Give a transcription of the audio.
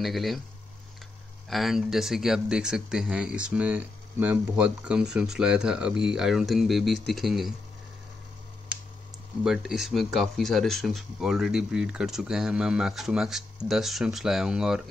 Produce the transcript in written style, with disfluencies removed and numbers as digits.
के लिए। एंड जैसे कि आप देख सकते हैं इसमें मैं बहुत कम श्रिम्प्स लाया था, अभी I don't think babies दिखेंगे, बट इसमें काफ़ी सारे shrimps already breed कर चुके हैं। मैं max to max 10 shrimps लाया हूँ और।